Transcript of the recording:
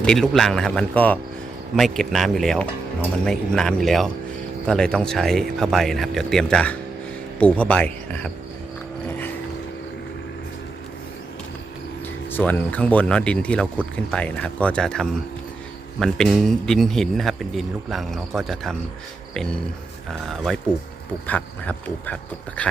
ดินลูกรังนะครับ มันก็ ไม่เก็บน้ำอยู่แล้วเนาะมันไม่อุ้มน้ำอยู่แล้ว ก็เลยต้องใช้ผ้าใบนะครับ เดี๋ยวเตรียมจะ ปูผ้าใบนะครับ ส่วนข้างบนเนาะดินที่เราขุดขึ้นไปนะครับ ก็จะทำ มันเป็นดินหินนะครับ เป็นดินลูกรังเนาะก็จะทำเป็น ไว้ปลูกผักนะครับ ปลูกผักปลูกตะไคร้